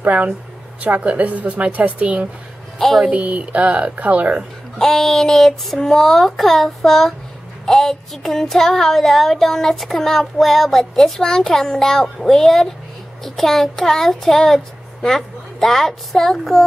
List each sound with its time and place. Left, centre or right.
0.8 s a woman's voice: right
4.7 s child singing: centre